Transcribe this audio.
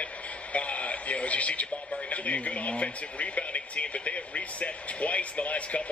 As you see Jamal Murray, not a good offensive rebounding team, but they have reset twice in the last couple.